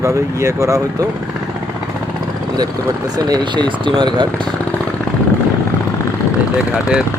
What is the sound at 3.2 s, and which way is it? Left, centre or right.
Speech, right.